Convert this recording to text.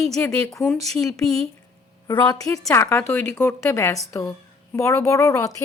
এই যে দেখুন, শিল্পী রথের চাকা তৈরি করতে ব্যস্ত। বড় বড় রথের।